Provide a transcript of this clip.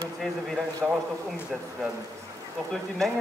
Photosynthese wieder in Sauerstoff umgesetzt werden. Doch durch die Menge